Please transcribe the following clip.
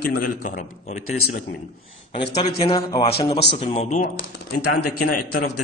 المجال الكهربي، وبالتالي سيبك منه. هنفترض هنا أو عشان نبسط الموضوع، انت عندك هنا الطرف ده.